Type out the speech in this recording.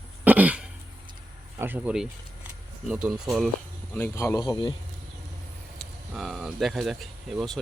আশা করি নতুন ফল অনেক ভালো হবে। দেখা যাক এবছর।